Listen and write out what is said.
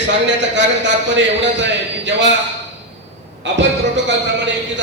सांगण्याचं कारण तात्पर्य एवढंच आहे की जेव्हा आपण प्रोटोकॉल प्रमाणे युतीचा.